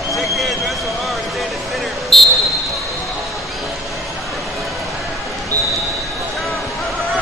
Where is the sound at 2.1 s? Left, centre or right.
Centre.